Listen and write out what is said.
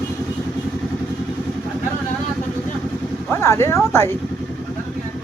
Wala, di na tay.